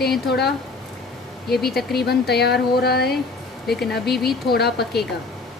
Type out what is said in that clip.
थोड़ा ये भी तकरीबन तैयार हो रहा है, लेकिन अभी भी थोड़ा पकेगा।